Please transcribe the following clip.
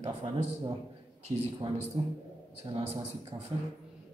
ጠፋለች። T is equals to 30 ሲካፈል።